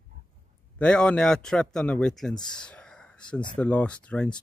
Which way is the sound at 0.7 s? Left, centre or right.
Centre.